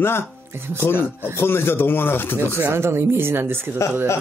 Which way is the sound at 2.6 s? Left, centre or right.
Right.